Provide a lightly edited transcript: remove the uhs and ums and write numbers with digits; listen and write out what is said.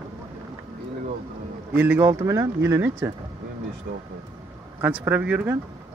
56 million. 56 million. Yili nechi? 15 oxiri. Qancha пробег yurgan?